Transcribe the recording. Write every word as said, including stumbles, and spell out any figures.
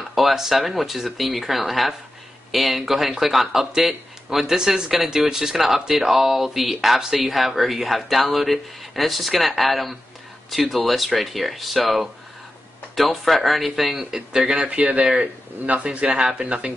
O S seven, which is the theme you currently have, and go ahead and click on update. And what this is gonna do, it's just gonna update all the apps that you have or you have downloaded, and it's just gonna add them to the list right here. So don't fret or anything, they're gonna appear there, nothing's gonna happen, nothing.